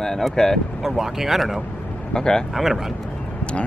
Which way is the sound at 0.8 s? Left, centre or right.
Centre.